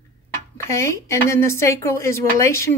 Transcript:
Okay, and then the sacral is relation.